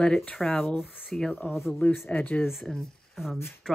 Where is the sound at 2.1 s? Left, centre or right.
Left.